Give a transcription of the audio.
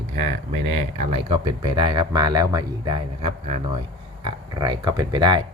15 ไม่แน่อะไรก็เป็นไปได้ครับมาแล้วมาอีกได้นะครับฮานอยอะไรก็เป็นไปได้